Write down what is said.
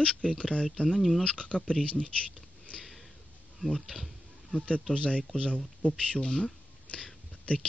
Мышкой играют, она немножко капризничает. Вот. Вот эту зайку зовут Пупсена. Под таким.